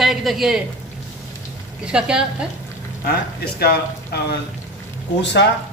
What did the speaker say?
एक देखिए इसका क्या है? हाँ, इसका कूसा।